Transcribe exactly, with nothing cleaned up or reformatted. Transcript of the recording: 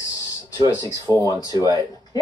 Two oh six four one two eight.